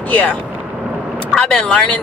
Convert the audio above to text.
Yeah, I've been learning.